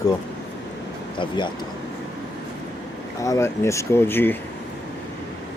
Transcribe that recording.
Ta wiata. Ale nie szkodzi.